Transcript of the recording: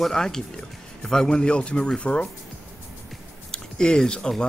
What I give you if I win the ultimate referral is a lot.